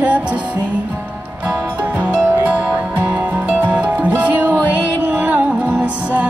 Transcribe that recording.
Up to fate. But if you're waiting on a sign.